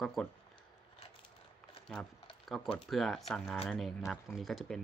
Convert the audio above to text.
ก็กด นะครับก็กดเพื่อสั่งงานนั่นเองนะครับ ตรงนี้ก็จะเป็น